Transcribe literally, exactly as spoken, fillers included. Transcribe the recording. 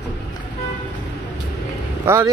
Ah,